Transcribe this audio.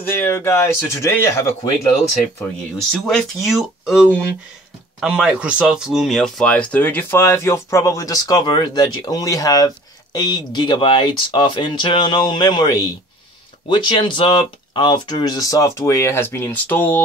There guys, so today I have a quick little tip for you. So if you own a Microsoft Lumia 535, you've probably discovered that you only have 8 gigabytes of internal memory, which ends up after the software has been installed.